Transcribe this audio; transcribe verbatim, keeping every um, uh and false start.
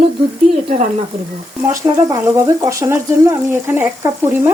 দুধ দিয়ে এটা রান্না করব। মশলাটা ভালোভাবে কষানোর জন্য আমি এখানে এক কাপ পরিমাণ।